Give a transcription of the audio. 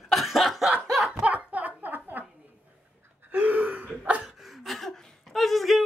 I just get